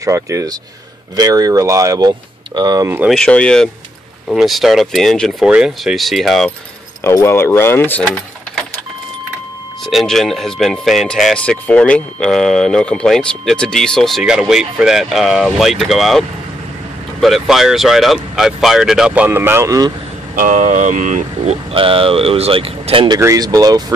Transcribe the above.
Truck is very reliable. Let me show you. Let me start up the engine for you so you see how well it runs. And this engine has been fantastic for me. No complaints. It's a diesel, so you got to wait for that light to go out. But it fires right up. I fired it up on the mountain. It was like 10 degrees below